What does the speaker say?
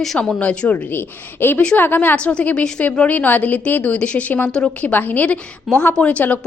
সমন্বয় জরুরি। এই বিষয়ে আগামী 18 থেকে 20 ফেব্রুয়ারি নয়াদিল্লিতে দুই দেশের সীমান্তরক্ষী বাহিনীর মহাপরিচালক।